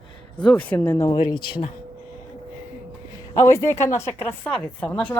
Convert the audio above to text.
Зовсім не новорічна. А ось яка наша красавиця. Вона ж у